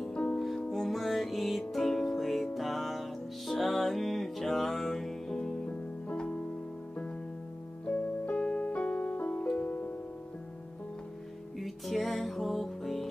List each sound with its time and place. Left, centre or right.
0.0 s music: centre
0.7 s music: centre
5.7 s music: left
7.8 s piano: left
9.2 s music: left
11.6 s music: centre